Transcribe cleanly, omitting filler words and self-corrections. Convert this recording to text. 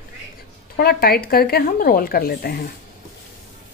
थोड़ा टाइट करके हम रोल कर लेते हैं।